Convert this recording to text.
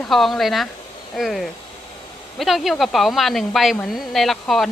ทองเลยนะ เออ ไม่ต้องหิ้วกระเป๋ามาหนึ่งใบเหมือนในละคร